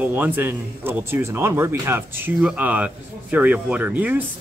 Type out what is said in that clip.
Ones and level 2s and onward, we have 2 Fury of Water Muse.